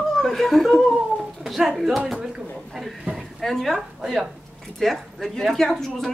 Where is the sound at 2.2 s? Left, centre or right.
Centre.